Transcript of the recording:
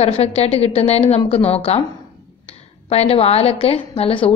പെർഫെക്റ്റായിട്ട് കിട്ടുന്നതിന് നമുക്ക് നോക്കാം. അപ്പം അതിന്റെ വാലൊക്കെ നല്ല